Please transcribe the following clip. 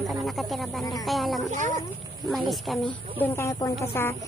Kami nakatira banda, kaya lang umalis kami. Doon kami punta sa